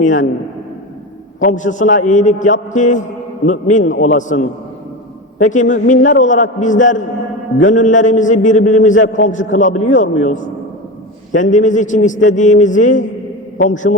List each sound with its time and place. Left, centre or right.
0.0 s a man's voice: left
1.4 s a man's voice: left